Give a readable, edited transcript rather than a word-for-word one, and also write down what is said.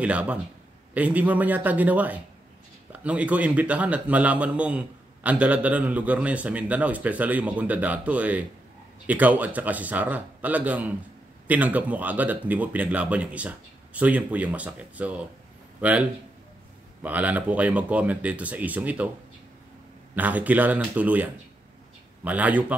Ilaban. Eh hindi mo naman yata ginawa eh. Nung ikaw imbitahan at malaman mong ang dala-dala ng lugar na yun sa Mindanao, especially yung Mangudadatu, eh, ikaw at saka si Sara, talagang tinanggap mo kaagad at hindi mo pinaglaban yung isa. So yun po yung masakit. So, well, bahala na po kayo mag-comment dito sa isyong ito. Nakikilala ng tuluyan. Malayo pa.